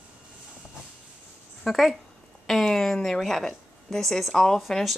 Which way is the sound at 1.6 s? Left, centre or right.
Centre.